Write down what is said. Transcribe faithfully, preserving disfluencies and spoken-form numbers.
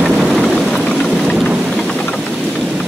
(no speech)